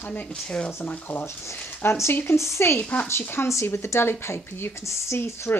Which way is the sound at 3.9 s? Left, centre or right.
Left.